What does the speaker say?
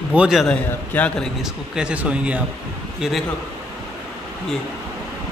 बहुत ज़्यादा है यार, क्या करेंगे इसको, कैसे सोएंगे आप? ये देख लो ये।